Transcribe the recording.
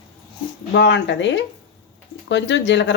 బాగుంటుంది. కొంచెం జీలకర్ర.